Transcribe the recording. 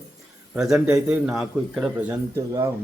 Present అయితే నాకు ఇక్కడ ప్రజెంట్గా.